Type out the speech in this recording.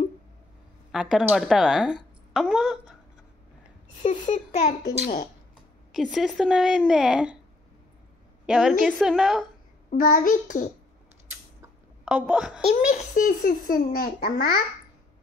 అక్కను కొడతావా? అమ్మో, కిస్ ఇస్తున్నావేందే? ఎవరికి ఇస్తున్నావు? బాబీకి. అబ్బో, ఇమ్మికి ఇస్తున్నామా.